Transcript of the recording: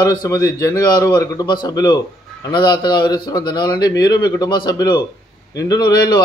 శ్రీమతి జెన్ గారు వారి కుటుంబ సభ్యులు అన్నదాతగా వివరిస్తున్న ధన్యవాదాలండి. మీరు మీ కుటుంబ సభ్యులు నిండు నూరేళ్ళు.